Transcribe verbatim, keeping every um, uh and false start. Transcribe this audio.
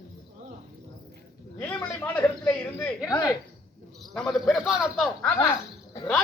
இளிமலை மாநகரத்திலே இருந்து இருந்து நமது பெருசானத்தம் ஆமா.